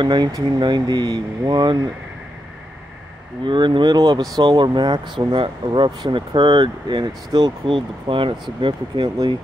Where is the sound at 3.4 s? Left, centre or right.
Right.